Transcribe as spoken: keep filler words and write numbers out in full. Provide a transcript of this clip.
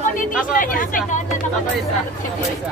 Ako, ako isa. Ako isa. Ako isa.